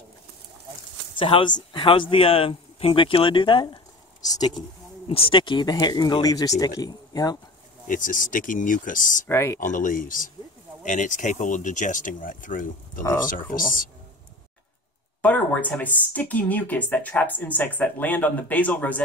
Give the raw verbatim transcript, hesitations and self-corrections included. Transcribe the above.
So how's, how's the uh, Pinguicula do that? Sticky. It's sticky. The hair and the leaves are Yeah, feel it. sticky. Yep. It's a sticky mucus right. on the leaves, and it's capable of digesting right through the leaf Oh, surface. Cool. Butterworts have a sticky mucus that traps insects that land on the basal rosette.